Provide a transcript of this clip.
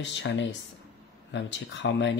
Chinese. Let me check how many.